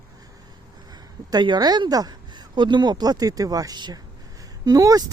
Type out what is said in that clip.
Та й оренда одному оплатити важче. Ну, ось.